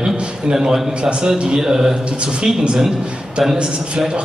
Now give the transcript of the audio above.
In der 9. Klasse, die zufrieden sind, dann ist es vielleicht auch